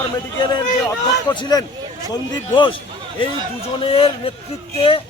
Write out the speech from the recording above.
মেডিকেলের যে অধ্যক্ষ ছিলেন সন্দীপ ঘোষ, এই দুজনের নেতৃত্বে।